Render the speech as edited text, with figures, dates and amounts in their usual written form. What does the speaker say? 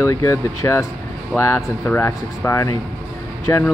Really good. The chest, lats, and thoracic spine are generally